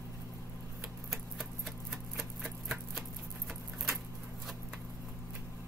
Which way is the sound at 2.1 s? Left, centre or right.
Centre.